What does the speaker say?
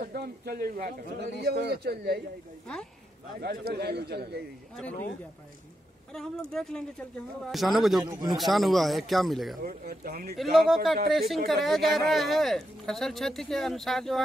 हाँ? अरे नहीं जा पाएगी। अरे हम लोग देख लेंगे चल के, हम लोग। किसानों को जो नुकसान हुआ है क्या मिलेगा? इन लोगों का ट्रेसिंग कराया जा रहा है, फसल क्षति के अनुसार जो।